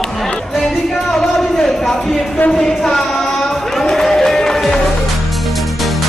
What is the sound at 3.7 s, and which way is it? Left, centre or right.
Music, centre.